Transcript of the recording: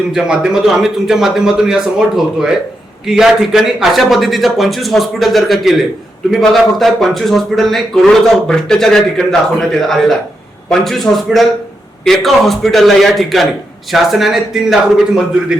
तुमच्या माध्यमातून, आम्ही तुमच्या माध्यमातून या समोर ठेवतोय की या ठिकाणी अशा पद्धतीचं 25 हॉस्पिटल जर का केले, तुम्ही बघा, फक्त 25 हॉस्पिटल नाही, करोडोचा भ्रष्टाचार या ठिकाणी दाखवण्यात आलेला आहे. 25 हॉस्पिटल, एका हॉस्पिटलला या ठिकाणी शासनाने 3 लाख रुपयाची मंजुरी दिली.